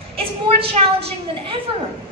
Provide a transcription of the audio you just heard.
It's more challenging than ever.